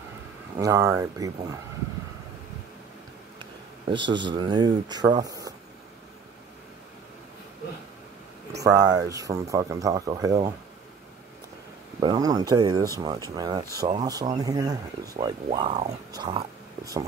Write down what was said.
Alright, people. This is the new Truff fries from fucking Taco Hell. But I'm gonna tell you this much, man. That sauce on here is like, wow. It's hot. It's some